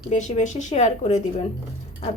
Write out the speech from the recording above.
বেশি বেশি শেয়ার করে দিবেন। আর